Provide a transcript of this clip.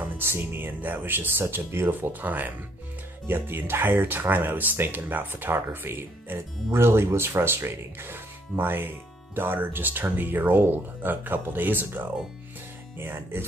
And see me, and that was just such a beautiful time. Yet the entire time I was thinking about photography, and it really was frustrating. My daughter just turned a year old a couple days ago, and it